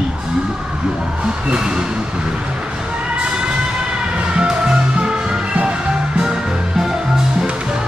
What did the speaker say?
Véhicule durant toute la durée de votre voyage.